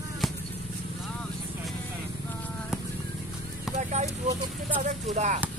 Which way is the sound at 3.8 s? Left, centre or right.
Right.